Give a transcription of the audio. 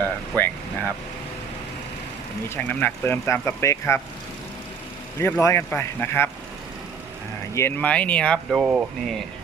แกว่งนะครับ มีชั่งน้ำหนักเติมตามสเปคครับ เรียบร้อยกันไปนะครับ เย็นไหมนี่ครับดูนี่